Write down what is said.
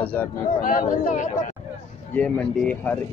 हज़ार में फाइनल हो जाएगा। ये मंडी हर।